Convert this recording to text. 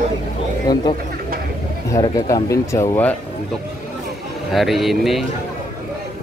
Untuk harga kambing Jawa untuk hari ini.